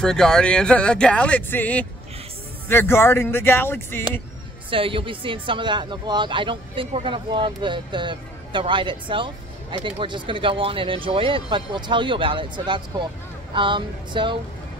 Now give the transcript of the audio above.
For Guardians of the Galaxy. Yes. They're guarding the galaxy. So you'll be seeing some of that in the vlog. I don't think we're going to vlog the ride itself. I think we're just going to go on and enjoy it, but we'll tell you about it. So that's cool. So.